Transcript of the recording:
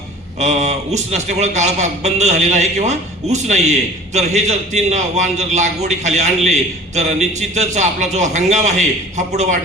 ऊस नसल्यामुळे गाळप बंद झालेला आहे किंवा ऊस नाहीये. तर हे जर तीन वाण जर लागवडीखाली आणले तर निश्चितच आपला जो हंगाम आहे हा पुढे वाढ.